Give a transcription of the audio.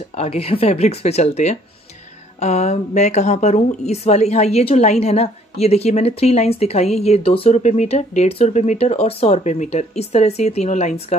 आगे फैब्रिक्स पे चलते हैं। मैं कहाँ पर हूँ इस वाले, हाँ ये जो लाइन है ना, ये देखिए मैंने 3 लाइंस दिखाई हैं, ये 200 रुपये मीटर, 150 रुपये मीटर और 100 रुपये मीटर, इस तरह से ये तीनों लाइंस का।